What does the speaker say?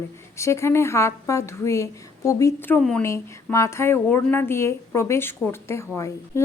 সেখানে হাত পা ধুয়ে পবিত্র মনে মাথায় ওড়না দিয়ে প্রবেশ করতে হয়।